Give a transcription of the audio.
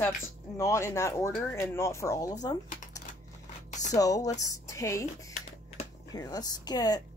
Except not in that order and not for all of them. So let's take, here, let's get